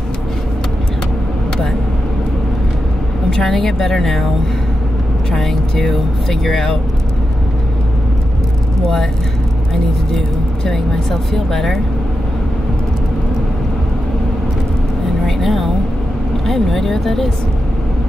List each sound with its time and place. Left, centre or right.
3.3 s a woman's voice: centre
5.3 s speech: centre
10.1 s speech: centre
15.2 s vehicle: centre
16.4 s a woman's voice: centre